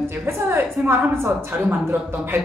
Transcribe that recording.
이제 회사 생활하면서 자료 만들었던.